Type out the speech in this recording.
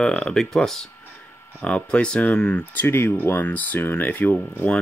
a big plus. I'll play some 2D ones soon. If you